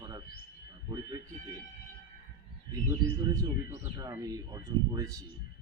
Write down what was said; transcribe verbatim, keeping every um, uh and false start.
করার পরিপ্রেক্ষিতে দীর্ঘদিন ধরে যে অভিজ্ঞতাটা আমি অর্জন করেছি।